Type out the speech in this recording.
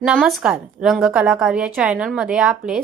नमस्कार, रंगकलाकार या चॅनलमध्ये आपले.